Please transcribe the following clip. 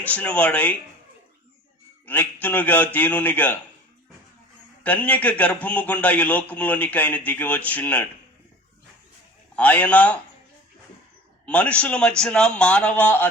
వాడై రిక్తునుగా దీనునిగా కన్యక గర్భము గుండా ఈ లోకంలోనికి ఆయన దిగి వచ్చున్నాడు. ఆయన మనుషుల మధ్యన మానవ.